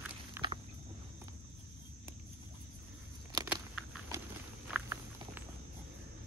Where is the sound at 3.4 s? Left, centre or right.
Centre.